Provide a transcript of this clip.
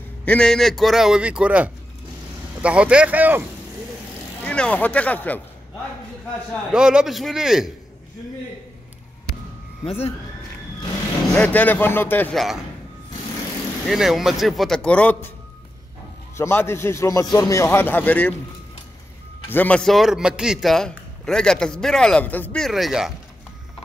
הנה, הנה, קורה, הוא הביא קורה. אתה חותך היום? הנה, הוא חותך עכשיו. רק בשבילך, שי. לא, לא בשבילי. בשביל מי? מה זה? זה טלפון נו 9. הנה, הוא מציב פה את הקורות. שמעתי שיש לו מסור מיוחד, חברים. זה מסור מקיטה. רגע, תסביר עליו, תסביר רגע.